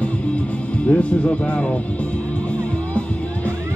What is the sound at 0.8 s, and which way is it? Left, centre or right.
Speech, left.